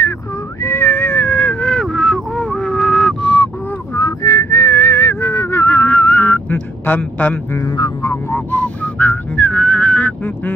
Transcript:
パンパン。